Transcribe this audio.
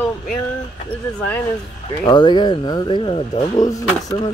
Yeah, the design is great. Oh, they got another. They got doubles with some of.